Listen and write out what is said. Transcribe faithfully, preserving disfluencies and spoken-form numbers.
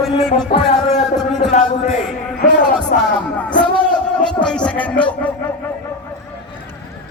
ముప్పై అరవై తొమ్మిది లాగుతే మూడవ స్థానం. సమయం ముప్పై సెకండ్లు.